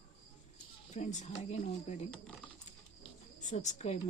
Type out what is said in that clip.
Friends, ಹಾಗೆ ನೋಡಬೇಡಿ, subscribe.